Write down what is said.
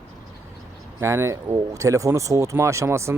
Yani o telefonu soğutma aşamasında.